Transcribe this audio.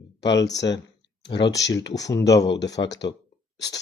Palce. Rothschild ufundował de facto.